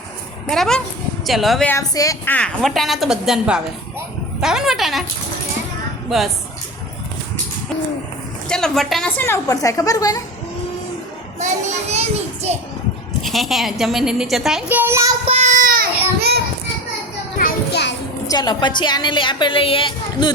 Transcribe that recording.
બરાબર? ચલો, હવે આવશે આ વટાણા. તો બધાને ભાવે. ભાવે ને વટાણા? બસ. ચલો, વટાણા શેના ઉપર થાય, ખબર કોઈને? નીચે. જમીનની નીચે થાય. વેલા ઉપર. ચલો, પછી આને આપણે લઈએ દૂધ.